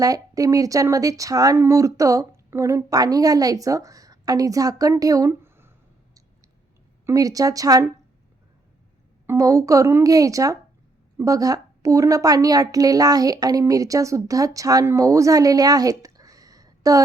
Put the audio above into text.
ते मिरच्यांमध्ये छान मुरतं म्हणून पाणी घालायचं आणि झाकण ठेवून मिरच्या छान मऊ करून घ्यायच्या. बघा, पूर्ण पाणी आटलेलं आहे आणि मिरच्यासुद्धा छान मऊ झालेल्या आहेत. तर.